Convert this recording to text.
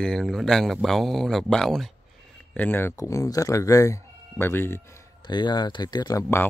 Nó đang là báo là bão này, nên là cũng rất là ghê, bởi vì thấy thời tiết là báo.